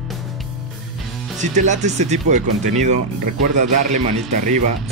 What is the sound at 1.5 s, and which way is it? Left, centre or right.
Speech, right.